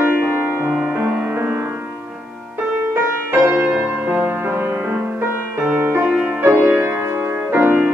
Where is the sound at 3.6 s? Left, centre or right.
Centre.